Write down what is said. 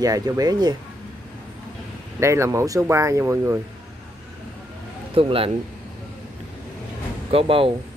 Dài cho bé nha. Đây là mẫu số 3 nha mọi người. Thun lạnh, có bầu.